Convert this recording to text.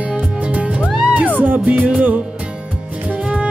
Kisa bilo.